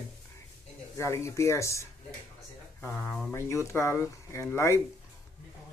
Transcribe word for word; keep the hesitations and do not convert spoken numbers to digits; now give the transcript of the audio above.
Galing E P S. Uh, may neutral and live.